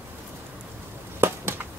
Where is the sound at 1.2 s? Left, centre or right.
Right.